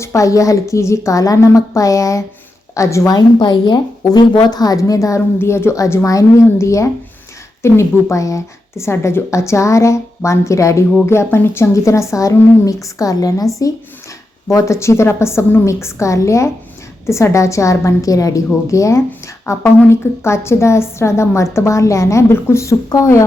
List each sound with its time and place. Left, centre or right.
0.0 s a woman's voice: left
3.1 s a woman's voice: left
5.7 s a woman's voice: left
14.5 s a woman's voice: left